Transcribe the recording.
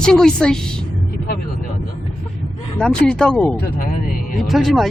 친구 있어, 이씨. 힙합이던데 완전. 남친 있다고. 저 당연히. 입 털지 마.